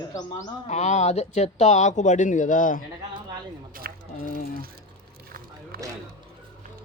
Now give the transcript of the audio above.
అదే చెత్త ఆకు పడింది కదా. ఎండాకాలం రాలేదు మొత్తం. ఆ.